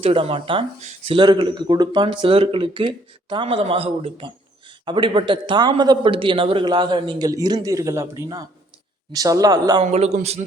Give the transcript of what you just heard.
விட மாட்டான். சிலர்களுக்கு கொடுப்பான், சிலர்களுக்கு தாமதமாக கொடுப்பான். அப்படிப்பட்ட தாமதப்படுத்திய நபர்களாக நீங்கள் இருந்தீர்கள் அப்படின்னா இன்ஷா அல்லாஹ் அல்லாஹ் உங்களுக்கும்.